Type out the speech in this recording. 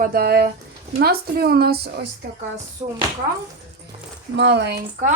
Падає на столі у нас ось така сумка маленька.